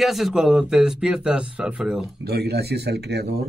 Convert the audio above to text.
¿Qué haces cuando te despiertas, Alfredo? Doy gracias al Creador.